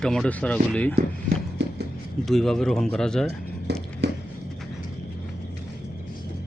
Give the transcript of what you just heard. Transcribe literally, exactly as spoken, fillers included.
Tomato চারাগুলি দুইভাবে রোপণ করা যায়।